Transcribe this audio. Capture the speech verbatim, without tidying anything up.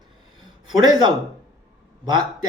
पुढे जाऊन भा.